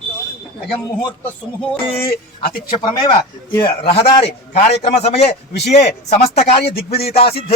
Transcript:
అయం ముహూర్త సుముహూర్తి అతిక్షిప్రమేవ ఈ రహదారి కార్యక్రమ సమయే విషయే సమస్త కార్య దిగ్విజేతా సిద్ధి.